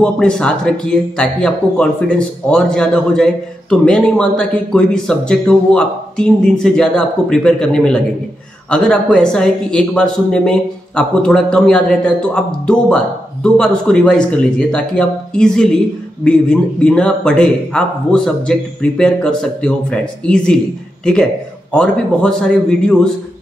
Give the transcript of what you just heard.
अपने साथ रखिए ताकि आपको कॉन्फिडेंस और ज़्यादा हो जाए। तो मैं नहीं मानता कि कोई भी सब्जेक्ट हो वो आप 3 दिन से ज़्यादा आपको प्रिपेयर करने में लगेंगे। अगर आपको ऐसा है कि एक बार सुनने में आपको थोड़ा कम याद रहता है तो आप दो बार उसको रिवाइज कर लीजिए ताकि आप इजीली बिना पढ़े आप वो सब्जेक्ट प्रिपेयर कर सकते हो फ्रेंड्स, इजीली, ठीक है। और भी बहुत सारे वीडियोस।